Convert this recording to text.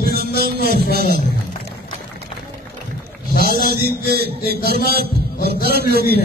अभिनंदन और स्वागत है। शारदा जी के एक कर्मठ और कर्मयोगी।